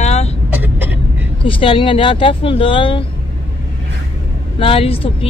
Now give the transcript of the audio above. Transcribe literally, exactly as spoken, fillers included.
Costelinha dela até afundando. Nariz entupindo.